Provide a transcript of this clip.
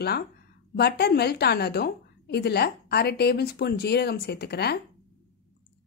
Butter melt ஆனதும் இதில் அரை டேபிள் ஸ்பூன் ஜீரகம் சேர்த்துக்கிறேன்.